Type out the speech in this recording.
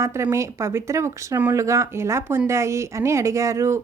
మాత్రమే పవిత్ర వృక్షములుగా ఎలా పొందాయి అని అడిగారు.